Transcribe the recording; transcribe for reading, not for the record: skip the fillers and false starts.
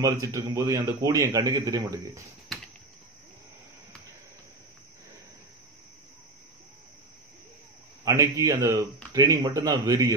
சம்பாதிச்சிட்டு இருக்கும்போது அந்த கோடி என் கண்ணுக்கே தெரிய மாட்டேங்குது. அன்னைக்கு அந்த ட்ரைனிங் மட்டும்தான் வெறி.